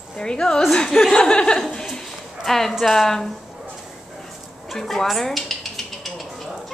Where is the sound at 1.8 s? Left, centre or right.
Centre.